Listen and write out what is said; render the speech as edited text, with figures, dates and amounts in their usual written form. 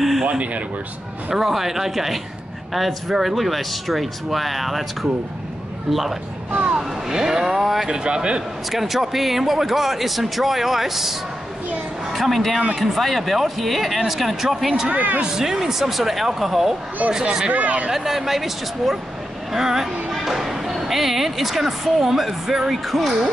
Watney had it worse. Right, okay. That's very, look at those streaks. Wow, that's cool. Love it. Yeah. All right. It's gonna drop in. It's gonna drop in. What we got is some dry ice coming down the conveyor belt here, and it's gonna drop into, we're presuming, some sort of alcohol, or is it just water? No, maybe it's just water. All right. And it's gonna form very cool.